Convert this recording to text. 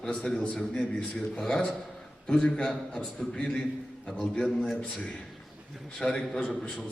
Растворился в небе, и свет погас. Тузика обступили обалденные псы. Шарик тоже пришел.